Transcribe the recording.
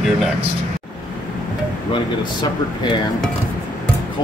Do next. We're going to get a separate pan.